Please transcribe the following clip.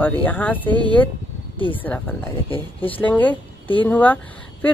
और यहाँ से ये तीसरा फंदा देखिए खींच लेंगे, 3 हुआ। फिर।